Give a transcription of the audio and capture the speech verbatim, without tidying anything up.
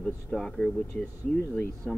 A stalker, which is usually some.